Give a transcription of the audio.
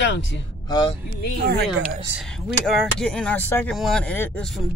Don't you? Huh? You need All right, him. guys. We are getting our second one, and it is from.